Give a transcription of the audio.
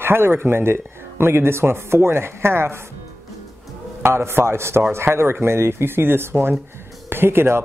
Highly recommend it. I'm gonna give this one a 4.5 out of 5 stars. Highly recommend it. If you see this one, pick it up.